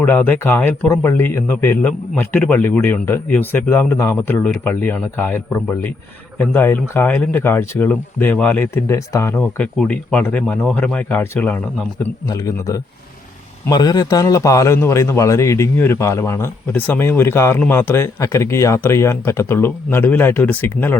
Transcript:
കൂടാതെ കായൽപ്പുറം പള്ളി എന്ന പേരിലും മറ്റൊരു പള്ളി കൂടിയുണ്ട്. യൗസേപ്പിതാവിന്റെ നാമത്തിലുള്ള ഒരു പള്ളിയാണ് കായൽപ്പുറം പള്ളി. എന്തായാലും കായലിന്റെ കാഴ്ചകളും ദേവാലയത്തിന്റെ സ്ഥാനമൊക്കെ കൂടി വളരെ മനോഹരമായ കാഴ്ചകളാണ് നമുക്ക് നൽകുന്നത്. മറുകര എത്താനുള്ള പാലം എന്ന് പറയുന്നത് വളരെ ഇടുങ്ങിയൊരു പാലമാണ്. ഒരു സമയം ഒരു കാറിന് മാത്രമേ അക്കരയ്ക്ക് യാത്ര ചെയ്യാൻ പറ്റത്തുള്ളൂ. നടുവിലായിട്ട് ഒരു സിഗ്നൽ.